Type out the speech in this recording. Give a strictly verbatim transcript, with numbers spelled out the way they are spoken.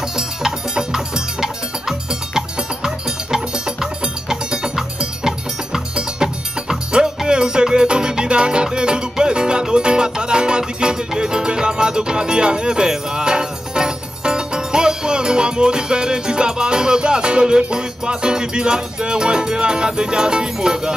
Eu tenho um segredo, menina, cá dentro do peito, que a noite passada quase que sem jeito pela madrugada ia revelar. Foi quando um amor diferente estava no meu braço, que eu olhei pro espaço que vi lá no céu uma estrela cadente a se mudar.